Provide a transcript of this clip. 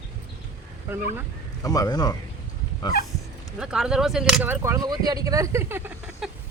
குழம்பு வேணுமா? ஆமாம், வேணும். ஆ. நல்லா காரந்தரமாக செஞ்சிருக்கவாரு, குழம்பு ஊற்றி அடிக்கிறாரு.